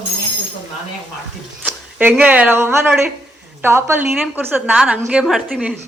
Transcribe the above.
ಹೆಂಗೆ ನಮ್ಮಮ್ಮ ನೋಡಿ, ಟಾಪಲ್ಲಿ ನೀನೇನು ಕೂರ್ಸೋದು, ನಾನು ಹಂಗೆ ಮಾಡ್ತೀನಿ.